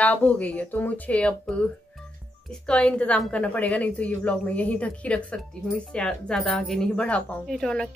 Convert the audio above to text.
खराब हो गई है, तो मुझे अब इसका इंतजाम करना पड़ेगा, नहीं तो ये व्लॉग मैं यहीं तक ही रख सकती हूँ, इससे ज़्यादा आगे नहीं बढ़ा पाऊँ। रौनक।